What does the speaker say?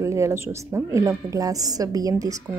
చేయాలో చూస్తాం. ఇలా ఒక గ్లాస్ బియ్యం తీసుకున్నాను.